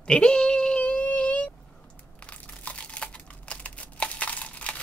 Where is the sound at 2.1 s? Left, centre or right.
Left.